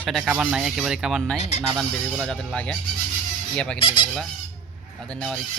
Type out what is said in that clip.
পেটে খাবার নাই, একেবারে খাবার নাই। নাদান বেবিগুলো যাদের লাগে, টিয়া পাখির বেবিগুলো তাদের নেওয়ার ইচ্ছা।